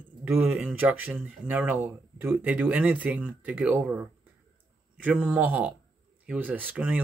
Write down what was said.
Do injection, you never know. They do anything to get over. Jinder Mahal, he was a skinny